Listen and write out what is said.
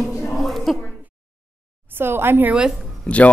So I'm here with Joe.